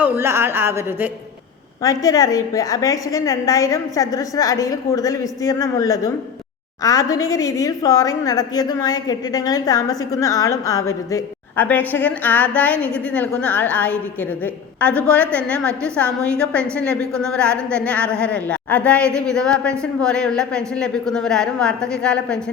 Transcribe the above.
ഉള്ള ആൾ ആവരുത്. മറ്റൊരറിയിപ്പ്, അപേക്ഷകൻ 2000 ചതുരശ്ര അടിയിൽ കൂടുതൽ വിസ്തീർണമുള്ളതും ആധുനിക രീതിയിൽ ഫ്ലോറിംഗ് നടത്തിയതുമായ കെട്ടിടങ്ങളിൽ താമസിക്കുന്ന ആളും ആവരുത്. അപേക്ഷകൻ ആദായ നികുതി നൽകുന്ന ആൾ ആയിരിക്കരുത്. അതുപോലെ തന്നെ മറ്റു സാമൂഹിക പെൻഷൻ ലഭിക്കുന്നവരാരും തന്നെ അർഹരല്ല. അതായത് വിധവാ പെൻഷൻ പോലെയുള്ള പെൻഷൻ ലഭിക്കുന്നവരാരും വാർദ്ധക്യകാല പെൻഷൻ.